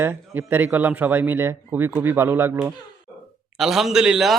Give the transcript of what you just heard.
ইফতারি করলাম সবাই মিলে, খুবই খুবই ভালো লাগলো। আলহামদুলিল্লাহ।